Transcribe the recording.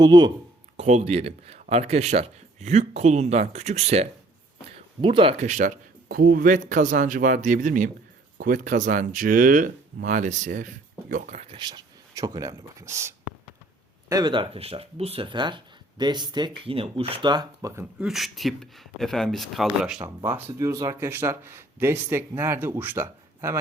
Kolu, kol diyelim. Arkadaşlar, yük kolundan küçükse burada arkadaşlar kuvvet kazancı var diyebilir miyim? Kuvvet kazancı maalesef yok arkadaşlar. Çok önemli bakınız. Evet arkadaşlar, bu sefer destek yine uçta. Bakın 3 tip efendim biz kaldıraçtan bahsediyoruz arkadaşlar. Destek nerede? Uçta. Hemen.